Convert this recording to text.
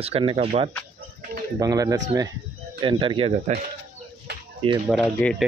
करने के बाद बांग्लादेश में एंटर किया जाता है। ये बड़ा गेट है।